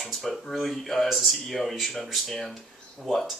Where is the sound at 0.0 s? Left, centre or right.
Centre.